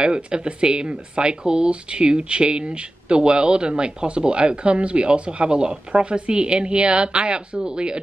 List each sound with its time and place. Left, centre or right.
0.0 s speech: right